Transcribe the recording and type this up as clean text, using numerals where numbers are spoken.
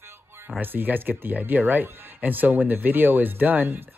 All right, so you guys get the idea, right? And so when the video is done,